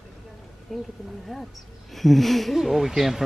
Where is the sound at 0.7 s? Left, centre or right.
Centre.